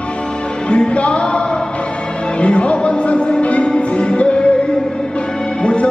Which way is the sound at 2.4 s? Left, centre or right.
Left.